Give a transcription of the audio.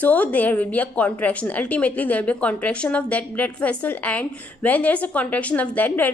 So there will be a contraction. Ultimately there will be a contraction of that blood vessel, and when there is a contraction of that blood